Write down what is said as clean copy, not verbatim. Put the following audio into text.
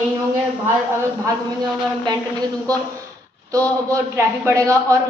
नहीं होंगे। बाहर अगर बाहर घूमेंगे, अगर हम बैन करेंगे ज़ू को तो वो ट्रैफिक बढ़ेगा और।